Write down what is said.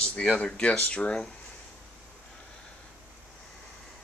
This is the other guest room.